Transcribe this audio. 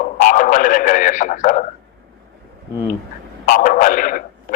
పాపటిపల్లి దగ్గర చేస్తున్నా సార్. పాపటిపల్లి.